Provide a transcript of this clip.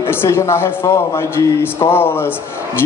Seja na reforma de escolas, de